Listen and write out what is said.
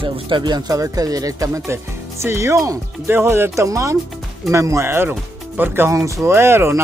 Usted bien sabe que directamente, si yo dejo de tomar, me muero, porque es un suero.